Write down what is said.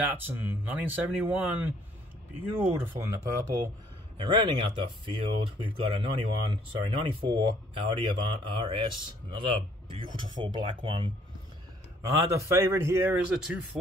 Datsun 1971, beautiful in the purple. And rounding out the field, we've got a 94 Audi Avant RS, another beautiful black one. All right, the favorite here is the